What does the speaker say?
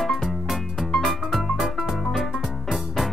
(no speech)